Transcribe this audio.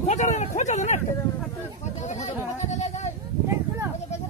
খোঁচা দে না।